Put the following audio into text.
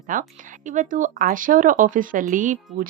ಅಂತ. ಇವತ್ತು ಆಶಾ ಅವರ ಆಫೀಸಲ್ಲಿ ಪೂಜೆ.